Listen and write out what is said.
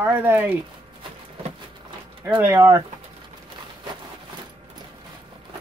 Are they? Here they are.